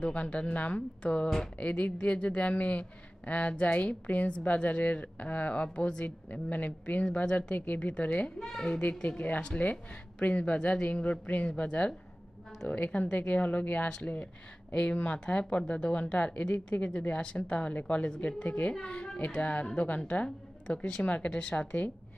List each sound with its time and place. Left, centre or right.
0.0 s speech: left
6.0 s speech: left
8.4 s a child's voice: centre
9.0 s a woman's voice: left